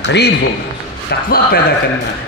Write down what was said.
करीब होगा। तकवा पैदा करना है।